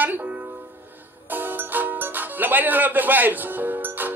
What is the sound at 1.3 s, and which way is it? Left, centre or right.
Speech, right.